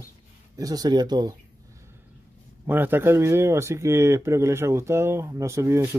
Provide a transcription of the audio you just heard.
Eso sería todo. Bueno, hasta acá el video, así que espero que les haya gustado. No se olviden.